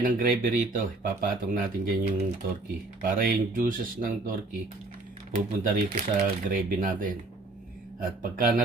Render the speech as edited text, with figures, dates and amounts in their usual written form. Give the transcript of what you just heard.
Ng gravy rito, ipapatong natin dyan yung turkey. Para yung juices ng turkey pupunta rito sa gravy natin. At pagka